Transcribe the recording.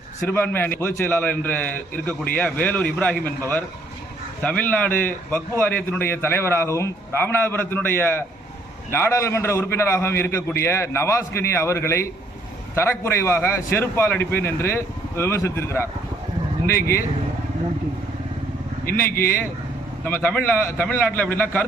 சிறுபான்மை அணி பொதுச் செயலாளர் என்று இருக்கக்கூடிய வேலூர் இப்ராஹிம் என்பவர் தமிழ்நாடு வக்பு வாரியத்தினுடைய தலைவராகவும் ராமநாதபுரத்தினுடைய நாடாளுமன்ற உறுப்பினராகவும் இருக்கக்கூடிய நவாஸ்கனி அவர்களை தரக்குறைவாக செருப்பால் அடிப்பேன் என்று விமர்சித்திருக்கிறார். இன்னைக்கு நம்ம தமிழ்நாட்டில் எப்படின்னா